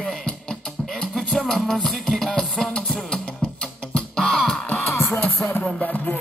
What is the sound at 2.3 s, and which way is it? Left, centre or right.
Music, centre.